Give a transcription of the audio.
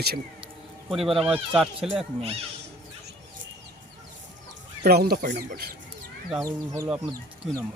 পরিবার আমার চার ছেলে এক মেয়ে। রাহুল দা কয় নম্বর? রাহুল হলো আপনার 2 নম্বর।